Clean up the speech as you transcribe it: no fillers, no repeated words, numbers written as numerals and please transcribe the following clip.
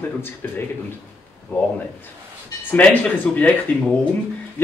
Und sich bewegen und wahrnimmt. Das menschliche Subjekt im Raum.